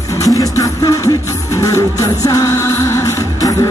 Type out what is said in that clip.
Tigist nar char char.